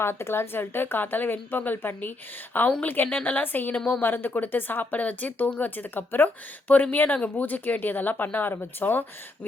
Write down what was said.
பார்த்துக்கலான்னு சொல்லிட்டு காத்தால வெண்பொங்கல் பண்ணி அவங்களுக்கு என்னென்னலாம் செய்யணுமோ மருந்து கொடுத்து சாப்பிட வச்சு தூங்க வச்சதுக்கப்புறம் பொறுமையாக நாங்கள் பூஜைக்கு வேண்டியதெல்லாம் பண்ண ஆரம்பித்தோம்.